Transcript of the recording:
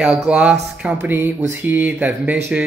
Our glass company was here. They've measured.